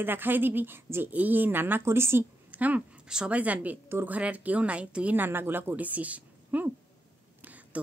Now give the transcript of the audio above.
দেখাই দিবি যে এই এই রান্না করেছি। সবাই জানবে তোর ঘরে আর কেউ নাই, তুই রান্নাগুলো করেছিস। তো।